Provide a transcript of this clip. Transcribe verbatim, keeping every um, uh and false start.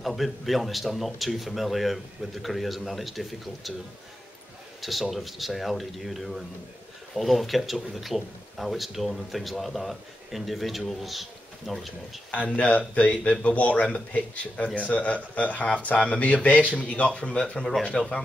I'll be, be honest, I'm not too familiar with the careers, and that it's difficult to to sort of say how did you do, and although I've kept up with the club, how it's done and things like that, individuals, not as much. And uh, the, the, the water on the pitch at, Yeah. uh, at, at half time, and the ovation that you got from the, from the Rochdale fans.